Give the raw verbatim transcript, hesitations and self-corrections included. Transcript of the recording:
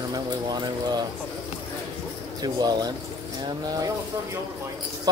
Tournament we want to uh, do well in, and uh,